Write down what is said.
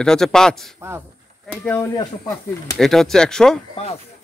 এটা হচ্ছে 5। 5। এইটা হলো 105 কেজি। এটা হচ্ছে 105।